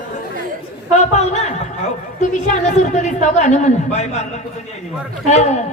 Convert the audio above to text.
हो पाहुणा. हो. तुम्ही शान सुरत दिसताव, गाणं म्हणा. बाई, मागणं कुठं यायली मला? हा.